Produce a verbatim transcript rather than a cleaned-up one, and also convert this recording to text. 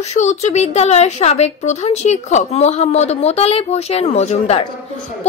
উচ্চ বিদ্যালয়ের সাবেক প্রধান শিক্ষক মোহাম্মদ মোতালেব হোসেন মজুমদার।